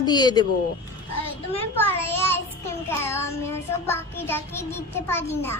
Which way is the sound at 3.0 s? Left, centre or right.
Centre.